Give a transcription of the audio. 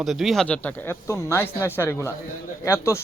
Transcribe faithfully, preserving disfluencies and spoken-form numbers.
মধ্যে দুই হাজার টাকা। এত নাইস নাইস শাড়িগুলা, এত।